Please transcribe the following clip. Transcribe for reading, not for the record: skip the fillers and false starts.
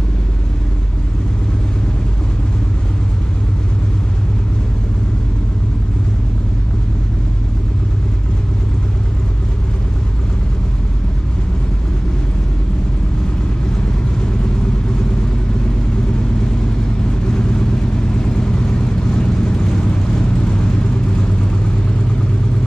(no speech)